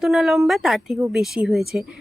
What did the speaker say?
না লম্বা, তার থেকেও বেশি হয়েছে।